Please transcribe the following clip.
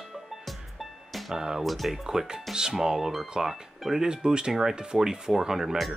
With a quick small overclock, but it is boosting right to 4400 MHz.